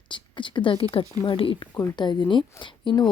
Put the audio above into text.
ಚಿಕ್ಕ ಚಿಕ್ಕದಾಗಿ ಕಟ್ ಮಾಡಿ ಇಟ್ಕೊಳ್ತಾ ಇದ್ದೀನಿ. ಇನ್ನು.